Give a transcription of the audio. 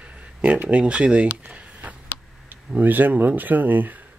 Yep, you can see the resemblance, can't you?